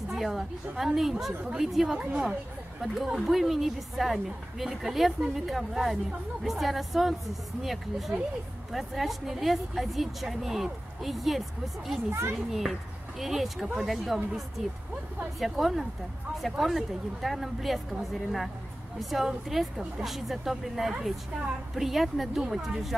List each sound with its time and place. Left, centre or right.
0.1 s a woman's voice: centre
2.0 s a woman's voice: centre
2.8 s a woman's voice: centre
12.1 s a child's voice: right
12.4 s a woman's voice: centre
18.9 s a woman's voice: centre